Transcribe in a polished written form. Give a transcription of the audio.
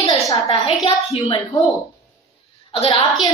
दर्शाता है कि आप ह्यूमन हो। अगर आपके